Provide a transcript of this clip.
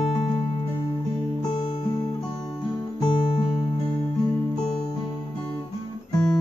(no speech)